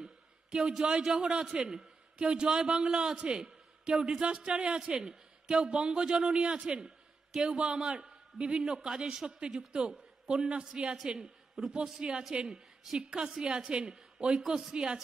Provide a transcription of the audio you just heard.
কেউ জয় জহর আছেন, কেউ জয় বাংলা আছে, কেউ ডিজাস্টারে আছেন, কেউ বঙ্গজননী আছেন, কেউ বা আমার বিভিন্ন কাজের শক্তি যুক্ত কন্যাশ্রী আছেন, রূপশ্রী আছেন, শিক্ষাশ্রী আছেন, ঐক্যশ্রী আছেন।